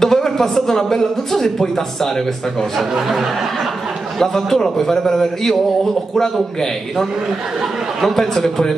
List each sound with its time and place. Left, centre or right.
0.0 s speech: centre
2.9 s speech: centre
4.2 s speech: centre